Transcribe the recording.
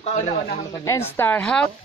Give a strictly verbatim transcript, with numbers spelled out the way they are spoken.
And Star House.